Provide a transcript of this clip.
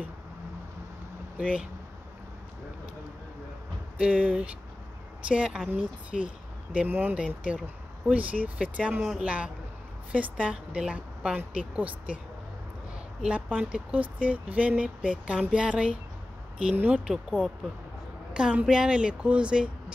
Oui. Chers amici del mondo intero, oggi festiamo la festa della Pentecoste. La Pentecoste venne per cambiare il nostro corpo, cambiare le cose.